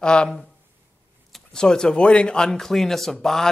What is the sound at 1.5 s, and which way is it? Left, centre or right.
Speech, centre.